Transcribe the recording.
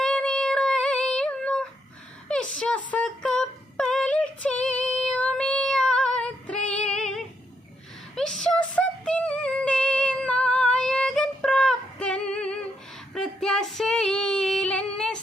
നിറയുന്നു. വിശ്വാസക്കപ്പലിൽ ചെയ്യുമീ യാത്രയിൽ വിശ്വാസത്തിന്റെ നായകൻ പ്രാപ്തൻ, പ്രത്യാശയിൽ എന്നെ.